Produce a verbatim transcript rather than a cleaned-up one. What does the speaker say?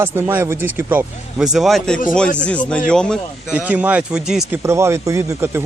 Вас немає водійських прав. Визивайте когось зі знайомих, які мають водійські права відповідної категорії.